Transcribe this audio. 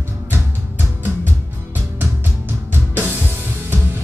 (no speech)